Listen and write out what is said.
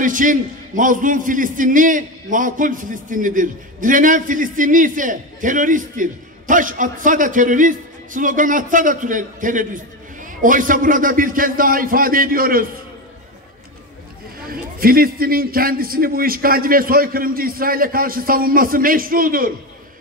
İçin mazlum Filistinli makul Filistinlidir. Direnen Filistinli ise teröristtir. Taş atsa da terörist, slogan atsa da terörist. Oysa burada bir kez daha ifade ediyoruz. Filistin'in kendisini bu işgalci ve soykırımcı İsrail'e karşı savunması meşrudur.